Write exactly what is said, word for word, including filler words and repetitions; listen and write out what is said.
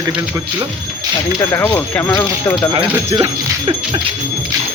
Defence করছিল। কাটিংটা দেখাবো, ক্যামেরা ধরতে হবে তাহলে। আমি করছিলাম।